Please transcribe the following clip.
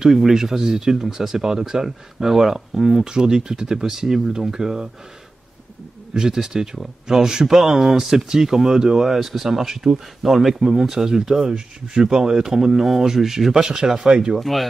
Ils voulaient que je fasse des études, donc c'est assez paradoxal. Mais voilà, on m'a toujours dit que tout était possible, donc j'ai testé, tu vois. Genre, je suis pas un sceptique en mode ouais, est-ce que ça marche et tout. Non, le mec me montre ses résultats, je vais pas être en mode non, je vais pas chercher la faille, tu vois.